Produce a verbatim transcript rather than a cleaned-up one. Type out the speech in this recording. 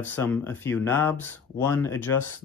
Some a few knobs. One adjusts